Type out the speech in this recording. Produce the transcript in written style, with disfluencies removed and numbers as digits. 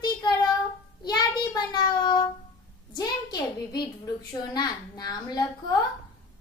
કરો, યાદી બનાવો. જેમ કે વિવિધ વૃક્ષોના નામ લખો.